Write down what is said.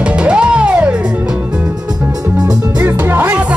Hey! It's their mother.